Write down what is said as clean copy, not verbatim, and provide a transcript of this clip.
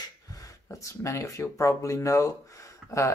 That's many of you probably know.